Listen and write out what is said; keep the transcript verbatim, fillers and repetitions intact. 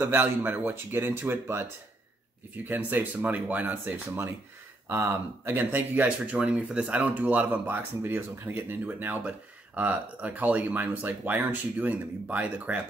The value no matter what you get into it, but if you can save some money, why not save some money? Um, again, thank you guys for joining me for this. I don't do a lot of unboxing videos. I'm kinda getting into it now, but uh, a colleague of mine was like, why aren't you doing them? You buy the crap.